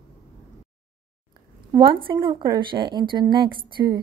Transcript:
1 single crochet into next 2